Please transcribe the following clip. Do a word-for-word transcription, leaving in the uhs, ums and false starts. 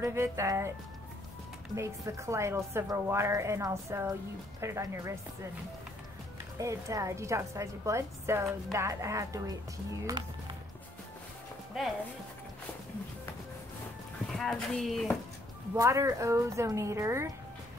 Of it that makes the colloidal silver water, and also you put it on your wrists and it uh, detoxifies your blood. So that I have to wait to use. Then I have the water ozonator.